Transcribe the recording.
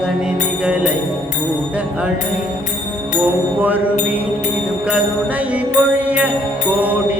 நிதிகளை கூட அழைத்து ஒவ்வொரு வீட்டிலும் கருணையை பொழிய கோடி.